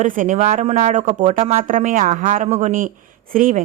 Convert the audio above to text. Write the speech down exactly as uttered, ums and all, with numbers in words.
శనివారము నాడు ఒక పూట మాత్రమే ఆహారము కొని శ్రీ.